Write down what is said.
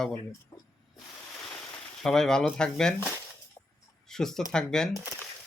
বলবেন। সবাই ভালো থাকবেন, সুস্থ থাকবেন।